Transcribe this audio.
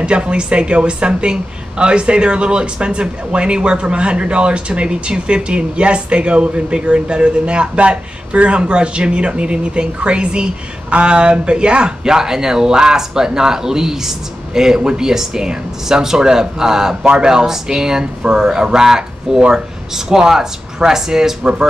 I definitely say go with something. I always say they're a little expensive, anywhere from $100 to maybe $250, and yes, they go even bigger and better than that. But for your home garage gym, you don't need anything crazy. But yeah. Yeah, and then last but not least, it would be a stand. Some sort of barbell stand for a rack for squats, presses, reverse.